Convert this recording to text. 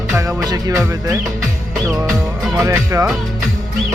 টাকা পয়সা কীভাবে দেয়। তো আমার একটা।